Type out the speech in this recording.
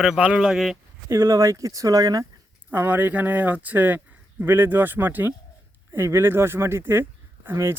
ভালো লাগে, এগুলো ভাই কিচ্ছু লাগে না। আমার এখানে হচ্ছে বেলে দোআঁশ মাটি, এই বেলে দোআঁশ মাটিতে আমি এই।